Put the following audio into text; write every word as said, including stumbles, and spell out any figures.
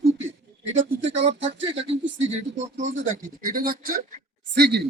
তুতে, এটা তুতে কালার থাকছে, এটা কিন্তু সি গ্রিন। একটু ক্লোজে দেখিয়ে দিই। এটা যাচ্ছে সি গ্রিন।